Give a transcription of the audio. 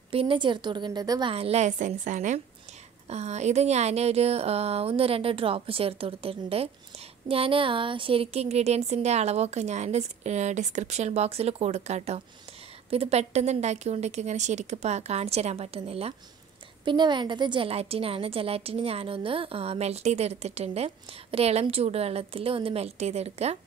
പിന്നെ ചേർത്ത് കൊടുക്കേണ്ടത് വാനില എസൻസ് ആണ്. ഇത് ഞാനൊരു 1-2 ഡ്രോപ്പ് ചേർത്ത് കൊടുത്തിട്ടുണ്ട്. ഞാൻ ശരിക്കും ഇൻഗ്രീഡിയൻസിന്റെ അളവൊക്കെ ഞാൻ ഡിസ്ക്രിപ്ഷൻ ബോക്സിൽ കൊടുക്കാം കേട്ടോ. അപ്പോൾ ഇത് പെട്ടെന്ന് ഉണ്ടാക്കിക്കൊണ്ടേക്ക് ഇങ്ങനെ ശരിക്കും കാണിച്ചു തരാൻ പറ്റുന്നില്ല. പിന്നെ വേണ്ടത് ജലാറ്റിനാണ്. ജലാറ്റിൻ ഞാനൊന്ന് മെൽറ്റ് ചെയ്തെടുത്തിട്ടുണ്ട്. ഒരു ഇളം ചൂടുവെള്ളത്തിൽ ഒന്ന് മെൽറ്റ് ചെയ്തെടുക്കുക.